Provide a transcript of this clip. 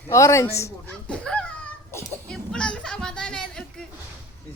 Orange. ഇപ്പോഴാണ് സമാധാനമായത് എനിക്ക്.